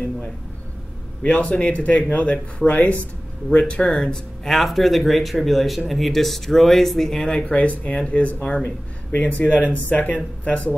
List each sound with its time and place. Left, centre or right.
1.2 s speech: left
3.5 s speech: left
4.5 s speech: centre
7.4 s speech: left